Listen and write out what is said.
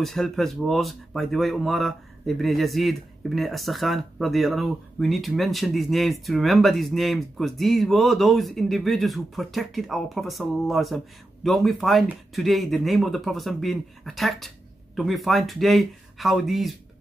Helpers was, by the way, Umara ibn Yazid ibn As-Sakhan radiyallahu anhu. We need to mention these names, to remember these names, because these were those individuals who protected our Prophet sallallahu alaihi wasallam. Don't we find today the name of the Prophet being attacked? Don't we find today how these